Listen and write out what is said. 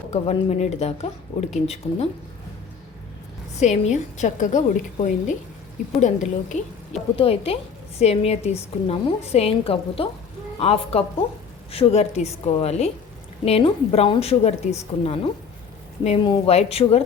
ఒక 1 మినిట్ దాకా ఉడికించుకుందాం. సేమియా చక్కగా ఉడికిపోయింది. ఇప్పుడు అందులోకి కప్పుతో అయితే సేమియా తీసుకున్నాము. సేమ్ కప్పుతో half cup sugar తీసుకోవాలి. నేను బ్రౌన్ షుగర్ తీసుకున్నాను. మేము వైట్ షుగర్.